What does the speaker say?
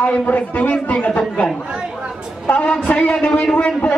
Ay murag diwindi nga dunggan. Tawag sa iya ni Winwin.